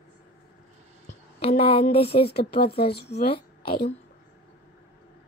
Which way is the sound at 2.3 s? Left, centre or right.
Left.